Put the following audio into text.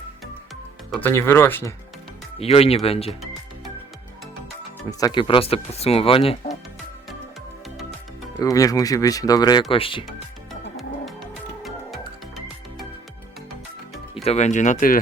to to nie wyrośnie i joj nie będzie. Więc takie proste podsumowanie. Również musi być dobrej jakości. I to będzie na tyle.